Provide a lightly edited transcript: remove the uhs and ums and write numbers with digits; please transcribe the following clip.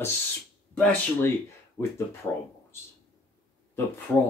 Especially with the promos.